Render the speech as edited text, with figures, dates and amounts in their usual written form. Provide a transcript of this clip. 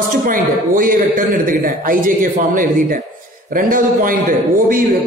First point OA வெக்டர்னு எடுத்துக்கிட்டேன், IJK ஃபார்ம்ல எழுதிட்டேன். ரெண்டாவது பாயிண்ட் OB.